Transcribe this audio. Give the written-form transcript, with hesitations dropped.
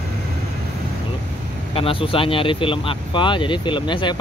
Karena susah nyari film Agfa, jadi filmnya saya